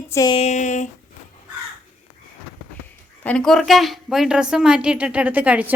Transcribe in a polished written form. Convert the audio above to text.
പനിക്കൂർക്ക പോയി ഡ്രസ്സ് മാറ്റിയിട്ടിട്ടെടുത്ത് കഴിച്ചോ.